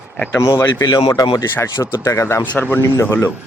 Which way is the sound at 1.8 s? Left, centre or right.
Left.